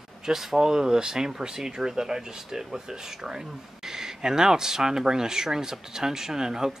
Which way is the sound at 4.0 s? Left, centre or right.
Centre.